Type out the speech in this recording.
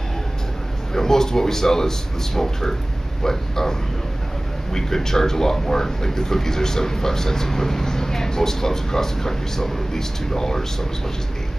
You know, most of what we sell is the smoked herb, but we could charge a lot more. Like the cookies are 75 cents a cookie. Most clubs across the country sell them at least $2, some as much as $8.